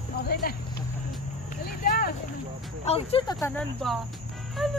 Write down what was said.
Okay na. Dali na. Oh, picture tatanan ba? Ano?